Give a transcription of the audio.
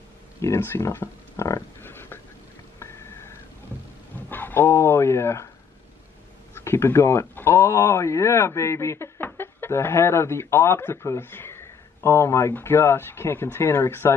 You didn't see nothing. All right. Oh yeah. Let's keep it going. Oh yeah, baby. The head of the octopus. Oh my gosh, can't contain her excitement.